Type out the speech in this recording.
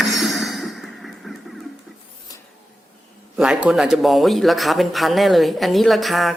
หลายคนอาจจะมองว่าราคาเป็นพันแน่เลย อันนี้ราคา